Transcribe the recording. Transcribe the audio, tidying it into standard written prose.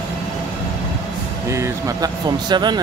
Here's my platform 7.